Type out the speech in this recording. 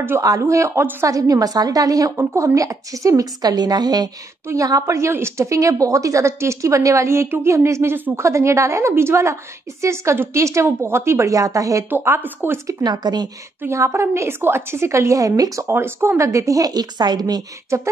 जो आलू है और जो सारे हमने मसाले डाले हैं उनको हमने अच्छे से मिक्स कर लेना है। तो यहाँ पर ये स्टफिंग है बहुत ही ज़्यादा टेस्टी बनने वाली है, क्योंकि हमने इसमें जो सूखा धनिया डाला है ना बीज वाला, इससे इसका जो टेस्ट है वो बहुत ही बढ़िया आता है। तो आप इसको स्किप ना करें। तो यहाँ पर हमने इसको अच्छे से कर लिया है मिक्स और इसको हम रख देते हैं एक साइड में। जब तक।